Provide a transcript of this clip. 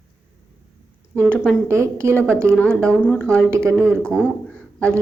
Enter பண்ணிட்டு கீழே பார்த்தீங்கன்னா டவுன்லோட் ஹால் டிக்கெட்னு இருக்கும். அதில்.